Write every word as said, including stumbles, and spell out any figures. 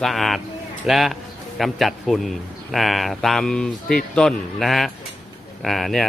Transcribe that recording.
สะอาดและกำจัดฝุ่นอ่าตามที่ต้นนะฮะ อ่าเนี่ย